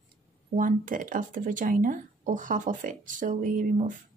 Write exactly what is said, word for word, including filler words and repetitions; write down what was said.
one third of the vagina or half of it. So we remove.